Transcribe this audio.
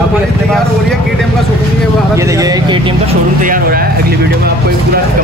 हमारी तैयार हो रही है KTM का शोरूम। ये देखिए KTM का शोरूम तैयार हो रहा है। अगली वीडियो में आपको एक पूरा।